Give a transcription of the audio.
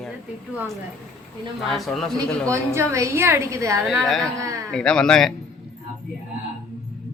திட்டுவாங்க. நான் சொன்ன இன்னைக்கு கொஞ்சம் வெய்ய அடிக்குது, அதனால தாங்க. இன்னைக்கு தான் வந்தாங்க.